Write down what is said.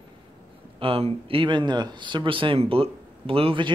Even Super Saiyan Blue Vegeta.